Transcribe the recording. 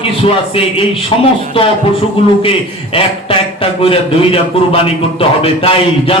কিছু আছে, এই সমস্ত পশুগুলোকে একটা একটা করে দুইটা কুরবানি করতে হবে। তাই।